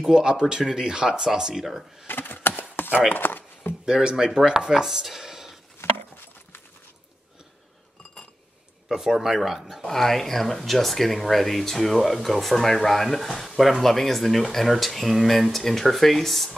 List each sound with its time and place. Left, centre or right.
0.0 s speech: centre
2.0 s a sound: left
3.2 s chopping: left
3.8 s speech: centre
4.5 s chopping: centre
5.8 s a sound: left
8.8 s speech: centre
9.8 s speech: centre